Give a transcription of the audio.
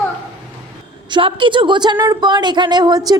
সব কিছু গোছানোর পর এখানে হচ্ছে।